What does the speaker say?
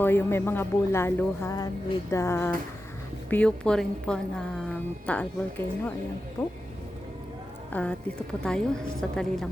Yung may mga bulaluhan with the view po rin po ng Taal Volcano. Ayan po. At dito po tayo sa Talilang.